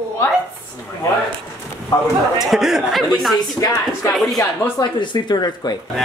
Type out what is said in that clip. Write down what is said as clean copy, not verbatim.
What? What? I would not. Let me see Scott. Scott, what do you got? Most likely to sleep through an earthquake.